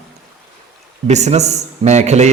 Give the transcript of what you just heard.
Business മേഖലയിൽ.